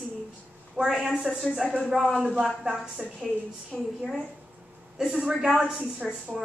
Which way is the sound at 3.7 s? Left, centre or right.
Centre.